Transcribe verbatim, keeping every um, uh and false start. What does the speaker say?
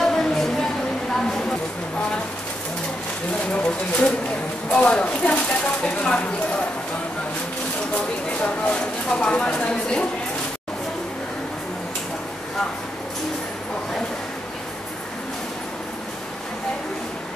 हय, कितें ताका खूब मारली. हय.